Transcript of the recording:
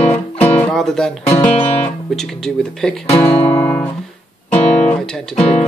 Rather than, which you can do with a pick, I tend to pick.